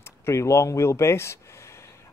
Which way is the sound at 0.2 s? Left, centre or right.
Left.